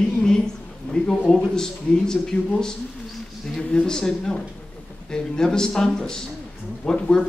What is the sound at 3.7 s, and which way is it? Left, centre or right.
Speech, centre.